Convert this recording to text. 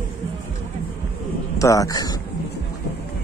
Так.